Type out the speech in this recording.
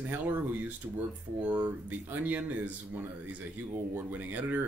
Heller, who used to work for The Onion, he's a Hugo Award-winning editor.